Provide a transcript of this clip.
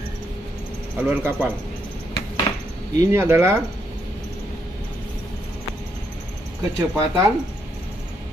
Haluan kapal. Ini adalah kecepatan.